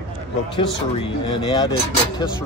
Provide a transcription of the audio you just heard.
rotisserie and added rotisserie.